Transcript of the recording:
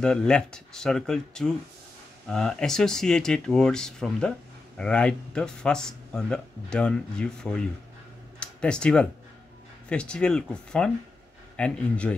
The left, circle two associated words from the right, the first on the done you for you. Festival, फेस्टिभलको fun and enjoy.